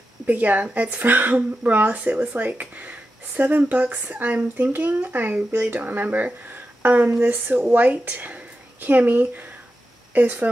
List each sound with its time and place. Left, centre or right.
0.3 s speech: right